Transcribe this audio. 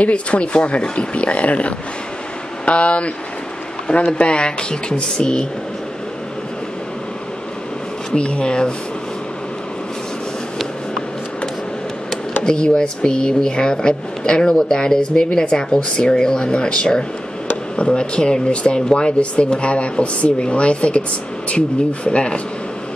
Maybe it's 2400 DPI, I don't know. But on the back, you can see we have the USB, we have, I don't know what that is. Maybe that's Apple cereal, I'm not sure. Although I can't understand why this thing would have Apple cereal. I think it's too new for that.